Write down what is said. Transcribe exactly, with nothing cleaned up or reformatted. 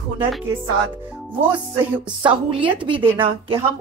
हुनर के साथ वो सहूलियत भी देना कि हम।